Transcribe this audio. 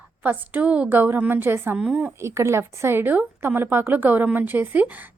First గౌరమ్మని చేసాము. ఇక్కడ left side తమలపాకులో గౌరమ్మని చేసి.